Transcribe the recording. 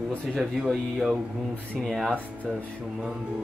Você já viu aí algum cineasta filmando?